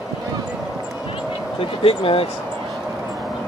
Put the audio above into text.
Take a peek, Max.